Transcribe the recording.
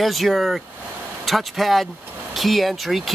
Here's your touchpad key entry.